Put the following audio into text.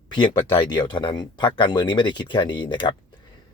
เพียงปัจจัยเดียวเท่านั้นพรรคการเมืองนี้ไม่ได้คิดแค่นี้นะครับ